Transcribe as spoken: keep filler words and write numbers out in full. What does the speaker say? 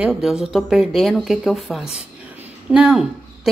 Meu Deus, eu tô perdendo, o que que eu faço? Não.